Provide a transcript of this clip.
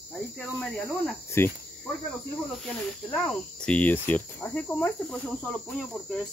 Ahí quedó media luna. Sí. Porque los hijos los tiene de este lado. Sí, es cierto. Así como este, pues un solo puño porque es.